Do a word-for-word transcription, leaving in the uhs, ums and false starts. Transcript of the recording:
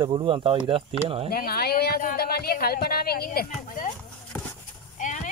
පුළුවන් තව ඉඩක් තියෙනවා ඈ. දැන් ආයෙ ඔයා සුද්ද මල්ලිය කල්පනාවෙන් ඉන්න.